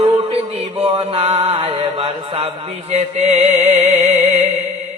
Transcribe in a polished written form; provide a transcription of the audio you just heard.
Vote দিব না এবার 26-এতে।